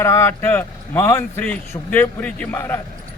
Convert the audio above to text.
8 મહંત શ્રી સુખદેવપુરીજી મહારાજ.